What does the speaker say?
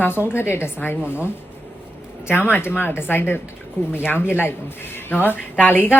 နောက်ဆုံးထွက်တဲ့ဒီဇိုင်းပေါ့နော်။ကြားမှာကျမဒီဇိုင်းတစ်ခုမရောင်းပြလိုက်ဘူးနော်။ဒါလေးက